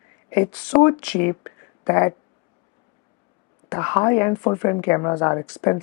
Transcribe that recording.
It's so cheap that the high-end full-frame cameras are expensive.